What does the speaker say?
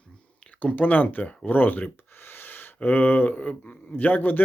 компоненти в роздріб. Як ви